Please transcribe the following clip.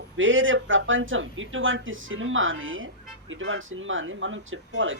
వేరే ప్రపంచం. ఇటువంటి సినిమాని మనం చెప్పుకోవాలి.